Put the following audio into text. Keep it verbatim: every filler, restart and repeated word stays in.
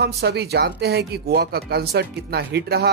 हम सभी जानते हैं कि गोवा का कंसर्ट कितना हिट रहा।